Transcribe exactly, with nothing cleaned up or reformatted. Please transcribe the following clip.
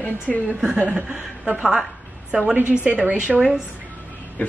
Into the, the pot. So what did you say the ratio is?